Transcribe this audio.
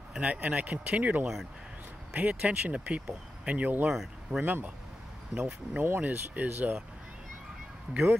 And I continue to learn. Pay attention to people, and you'll learn. Remember, no one is good.